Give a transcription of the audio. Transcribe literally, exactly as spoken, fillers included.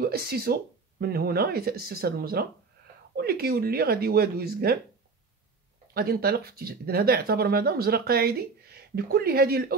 يؤسس من هنا، يتأسس هذا المجرى واللي كيولي غادي واد وزكان غادي ينطلق في اتجاه. إذن هذا يعتبر ماذا؟ مجرى قاعدي لكل هذه.